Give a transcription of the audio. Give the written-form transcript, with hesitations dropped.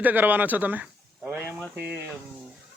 રીતે કરવાના છો તમે? હવે એમાંથી.